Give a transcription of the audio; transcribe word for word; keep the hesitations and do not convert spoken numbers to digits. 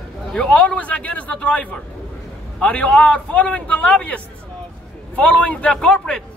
You always against the driver. Or you are following the lobbyists, following the corporate.